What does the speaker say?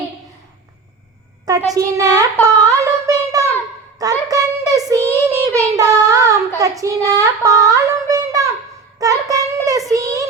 கச்சின பாலும் வேண்டாம், கற்கண்டு சீனி வேண்டாம். கச்சின பாலும் வேண்டாம், கற்கண்டு சீனி.